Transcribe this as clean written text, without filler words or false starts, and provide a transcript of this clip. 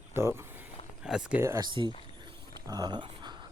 তো আজকে আসছি।